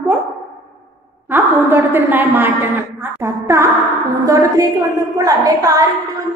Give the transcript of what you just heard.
അപ്പോൾ ആ പൂന്തോട്ടത്തിലുണ്ടായ മാറ്റങ്ങൾ. ആ തത്ത പൂന്തോട്ടത്തിലേക്ക് വന്നപ്പോൾ അവിടേക്ക് ആരും കൂടി വന്നു?